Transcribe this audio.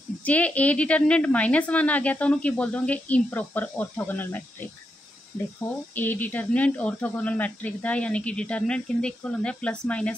جے A determinant -1 آ گیا تاں اوہنوں کی بول دو گے؟ Improper orthogonal matrix. دیکھو، A determinant orthogonal matrix دا، یعنی کہ ڈیٹرمیننٹ کندے ایکوئل ہوندا؟ Plus minus.